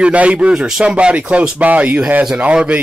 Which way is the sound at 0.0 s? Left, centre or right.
Right.